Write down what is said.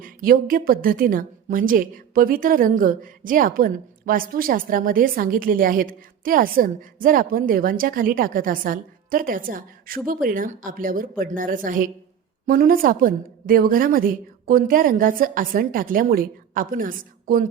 योग्य पद्धतीनं म्हणजे पवित्र रंग जे आपण वास्तुशास्त्रामध्ये सांगितलेले आहेत ते आसन जर आपण देवांच्या खाली टाकत असाल तर त्याचा शुभ परिणाम आपल्यावर पडणारच आहे. म्हणूनच आपण देवघरामध्ये कोणत्या रंगाचं आसन टाकल्यामुळे आपणास कोणता